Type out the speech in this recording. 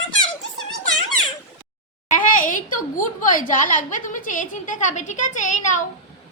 হ্যাঁ হ্যাঁ, এই তো গুড বয়, যা লাগবে তুমি চেয়ে চিনতে খাবে, ঠিক আছে? এই নাও।